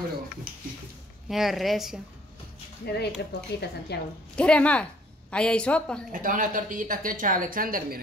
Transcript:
Es recio. Le doy otra poquita, Santiago. ¿Quieres más? Ahí hay sopa. Estas son las tortillitas que echa Alexander, miren.